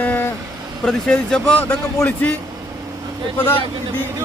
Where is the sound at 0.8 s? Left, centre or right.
Centre.